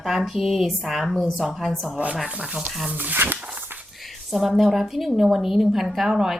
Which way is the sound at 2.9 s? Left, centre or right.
Right.